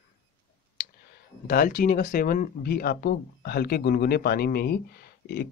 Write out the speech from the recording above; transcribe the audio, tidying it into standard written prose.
दालचीनी का सेवन भी आपको हल्के गुनगुने पानी में ही एक